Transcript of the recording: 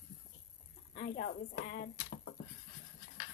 I always add.